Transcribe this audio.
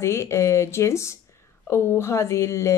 جينز، وهذه.